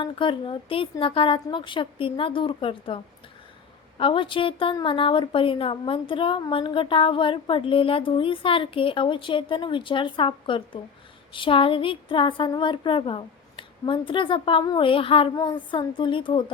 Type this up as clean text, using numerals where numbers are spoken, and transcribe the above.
करणं, तेच नकारात्मक शक्तींना दूर करतं. अवचेतन मनावर परिणाम. मंत्र मनगटावर पडलेल्या धुळीसारखे अवचेतन विचार साफ करतो. शारीरिक त्रासांवर प्रभाव. मंत्रजपामुळे हार्मोन्स संतुलित होतात.